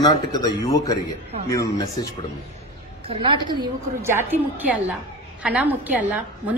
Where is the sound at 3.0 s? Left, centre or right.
Right; by 6.5 s centre.